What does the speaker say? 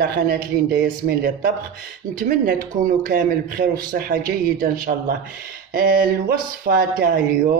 قناة ليندا ياسمين للطبخ. نتمنى تكونوا كامل بخير وصحة جيدة إن شاء الله. الوصفة تاع اليوم.